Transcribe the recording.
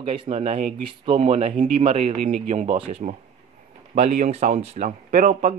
Guys, no, na gusto mo na hindi maririnig yung boses mo. Bali yung sounds lang. Pero pag